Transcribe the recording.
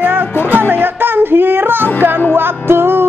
Kurang akan hiraukan waktu.